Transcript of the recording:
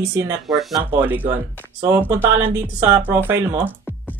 Network ng Polygon. So punta ka lang dito sa profile mo.